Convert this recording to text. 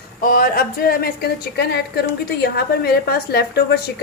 और अब जो है मैं इसके अंदर चिकन ऐड करूँगी। तो यहाँ पर मेरे पास left over chicken.